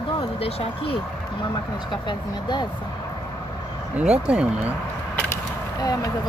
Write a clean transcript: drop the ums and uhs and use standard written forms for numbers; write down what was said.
Dó de deixar aqui uma máquina de cafezinha dessa? Eu já tenho, né? É, mas eu vou